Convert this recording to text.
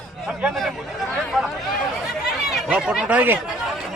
ಹೋಗಿ ಕೊಟ್ಬಿಟ್ಟು ಹೋಗಿ.